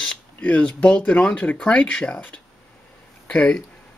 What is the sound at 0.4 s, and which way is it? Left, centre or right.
Speech, left.